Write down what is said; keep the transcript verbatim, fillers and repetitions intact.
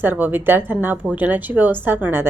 सर्व विद्यार्थ्यांना भोजनाची व्यवस्था करण्यात.